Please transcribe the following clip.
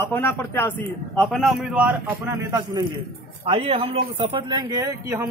अपना प्रत्याशी, अपना उम्मीदवार, अपना नेता चुनेंगे। आइए हम लोग शपथ लेंगे कि हम।